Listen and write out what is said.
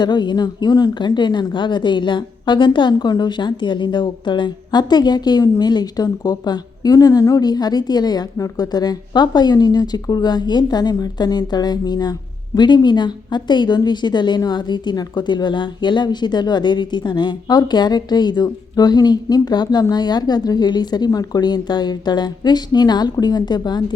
ಏನೋ, ಇವನನ್ನು ಕಂಡ್ರೆ ನನಗಾಗದೇ ಇಲ್ಲ ಹಾಗಂತ ಅನ್ಕೊಂಡು ಶಾಂತಿ ಅಲ್ಲಿಂದ ಹೋಗ್ತಾಳೆ. ಅತ್ತೆಗೆ ಯಾಕೆ ಇವನ್ ಮೇಲೆ ಇಷ್ಟೊಂದು ಕೋಪ? ಇವನನ್ನ ನೋಡಿ ಆ ರೀತಿ ಎಲ್ಲ ಯಾಕೆ ನೋಡ್ಕೋತಾರೆ? ಪಾಪ ಇವನಿನ್ನು ಚಿಕ್ಕ ಹುಡ್ಗ, ಏನ್ ತಾನೇ ಮಾಡ್ತಾನೆ ಅಂತಾಳೆ ಮೀನಾ. ಬಿಡಿ ಮೀನಾ, ಅತ್ತೆ ಇದೊಂದು ವಿಷಯದಲ್ಲೇನೋ ಆ ರೀತಿ ನಡ್ಕೋತಿಲ್ವಲ್ಲ, ಎಲ್ಲ ವಿಷಯದಲ್ಲೂ ಅದೇ ರೀತಿ ತಾನೆ, ಅವ್ರ ಕ್ಯಾರೆಕ್ಟ್ರೇ ಇದು. ರೋಹಿಣಿ, ನಿಮ್ಮ ಪ್ರಾಬ್ಲಮ್ನ ಯಾರಿಗಾದ್ರೂ ಹೇಳಿ ಸರಿ ಮಾಡ್ಕೊಳ್ಳಿ ಅಂತ ಹೇಳ್ತಾಳೆ. ಕ್ರಿಶ್, ನೀನು ಹಾಲು ಕುಡಿಯುವಂತೆ ಬಾ ಅಂತ.